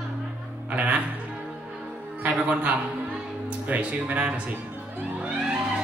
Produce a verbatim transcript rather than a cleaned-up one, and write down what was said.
อะไรนะ ใครเป็นคนทำ เอ่ยชื่อไม่ได้นะสิ